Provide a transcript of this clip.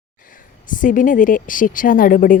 സിബിനെതിരെ ശിക്ഷാ നടപടികൾ.